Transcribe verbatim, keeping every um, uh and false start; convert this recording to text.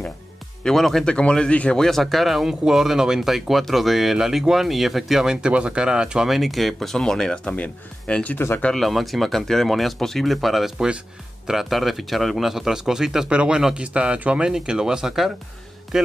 Y bueno, gente, como les dije, voy a sacar a un jugador de noventa y cuatro de la Ligue uno y efectivamente voy a sacar a Tchouaméni, que pues son monedas también. El chiste es sacar la máxima cantidad de monedas posible para después tratar de fichar algunas otras cositas. Pero bueno, aquí está Tchouaméni, que lo voy a sacar. Que